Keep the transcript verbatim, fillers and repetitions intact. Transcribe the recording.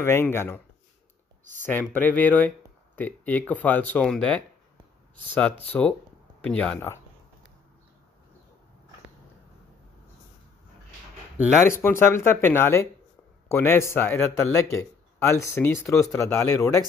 Vengano sempre vero ہے تے اک falso ہوندا ہے ست سو پنجاہ نال۔ La responsabilità penale connessa، ایہدا تعلق ہے، al sinistro stradale، road.